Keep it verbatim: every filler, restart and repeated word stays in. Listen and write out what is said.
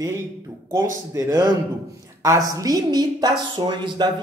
Feito considerando as limitações da